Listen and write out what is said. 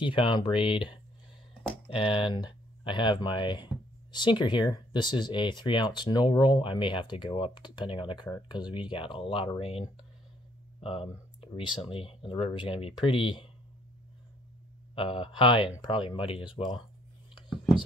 50-pound braid, and I have my sinker here. This is a 3-ounce Nolol. I may have to go up depending on the current because we got a lot of rain recently, and the river's going to be pretty high and probably muddy as well. So